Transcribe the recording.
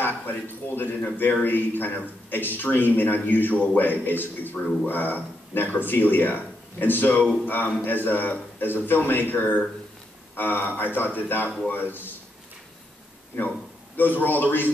But it told it in a very kind of extreme and unusual way, basically through necrophilia. And so as a filmmaker, I thought that that was, you know, those were all the reasons.